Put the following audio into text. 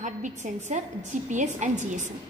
Heartbeat sensor, GPS and GSM.